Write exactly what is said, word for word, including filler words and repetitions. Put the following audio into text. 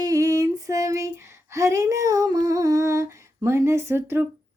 ಏನ್ ಸವಿ ಹರಿನಾಮ, ಮನಸ್ಸು ತೃಪ್ತಿ.